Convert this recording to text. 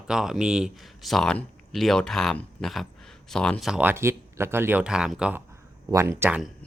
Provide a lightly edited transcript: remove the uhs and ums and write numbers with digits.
ก็มีสอน real time นะครับ สอนเสาร์อาทิตย์ แล้วก็ real time ก็ วันจันทร์